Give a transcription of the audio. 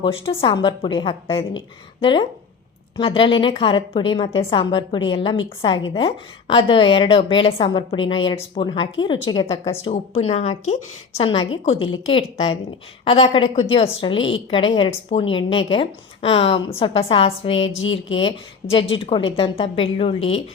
ಅಷ್ಟು ಸಾಂಬಾರು ಪುಡಿ ಹಾಕ್ತಾಯಿದ್ದೀನಿ. ಅಂದರೆ ಅದರಲ್ಲೇ ಖಾರದ ಪುಡಿ ಮತ್ತು ಸಾಂಬಾರು ಪುಡಿ ಎಲ್ಲ ಮಿಕ್ಸ್ ಆಗಿದೆ. ಅದು ಎರಡು ಬೇಳೆ ಸಾಂಬಾರು ಪುಡಿನ 2 ಸ್ಪೂನ್ ಹಾಕಿ, ರುಚಿಗೆ ತಕ್ಕಷ್ಟು ಉಪ್ಪನ್ನ ಹಾಕಿ ಚೆನ್ನಾಗಿ ಕುದಿಲಿಕ್ಕೆ ಇಡ್ತಾಯಿದ್ದೀನಿ. ಅದು ಆ ಕಡೆ ಕುದಿಯೋ ಅಷ್ಟರಲ್ಲಿ ಈ ಕಡೆ 2 ಸ್ಪೂನ್ ಎಣ್ಣೆಗೆ ಸ್ವಲ್ಪ ಸಾಸಿವೆ, ಜೀರಿಗೆ, ಜಜ್ಜಿಟ್ಕೊಂಡಿದ್ದಂಥ ಬೆಳ್ಳುಳ್ಳಿ.